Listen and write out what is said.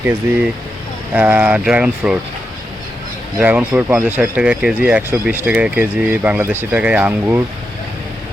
KG dragon fruit. Dragon fruit 50-60 টাকা KG, 120 টাকা KG Bangladeshi টাকায় আঙ্গুর।